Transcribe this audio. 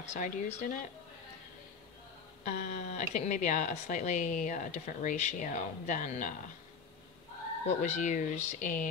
Oxide used in it. I think maybe a slightly different ratio than what was used in.